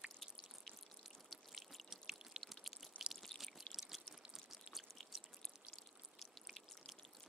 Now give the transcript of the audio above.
(no speech)